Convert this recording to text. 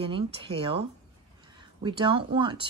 Beginning tail. We don't want